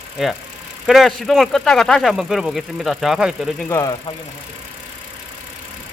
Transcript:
예. 그래 시동을 껐다가 다시 한번 걸어 보겠습니다. 정확하게 떨어진 거 확인을 하세요.